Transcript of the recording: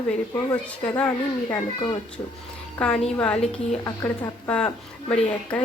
వెళ్ళిపోవచ్చు కదా అని మీరు అనుకోవచ్చు. కానీ వాళ్ళకి అక్కడ తప్ప మరి ఎక్కడ.